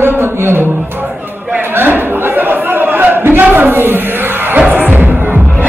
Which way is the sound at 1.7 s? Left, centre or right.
Right.